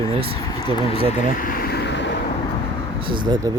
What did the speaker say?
Seviniriz. Kitabımız adına sizlerle bu.